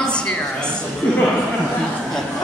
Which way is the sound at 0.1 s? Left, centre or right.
Centre.